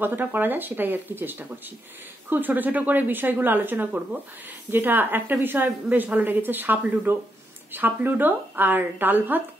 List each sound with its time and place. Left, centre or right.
0.0 s a woman's voice: right